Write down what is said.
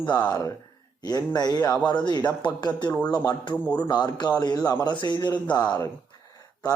என்னை அவரது இடப்பக்கத்தில் உள்ள மற்றும் ஒரு நாற்காலியில் அமர செய்திருந்தார்.